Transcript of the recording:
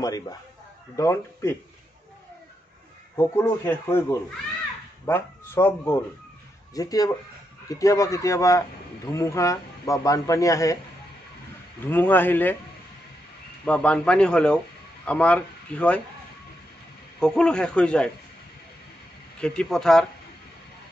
মাৰিবা। Don't pick. সকলো শেষ হৈ গ'ল বা চব গ'ল। যেতিয়া কেতিয়াবা কেতিয়াবা ধুমুহা বা বানপানী আহে, ধুমুহা আহিলে বা বানপানী হ'লেও আমাৰ কি হয়? সকলো শেষ হৈ যায়, খেতি পথাৰ।